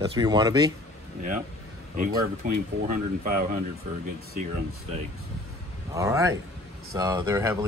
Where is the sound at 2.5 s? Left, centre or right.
Right.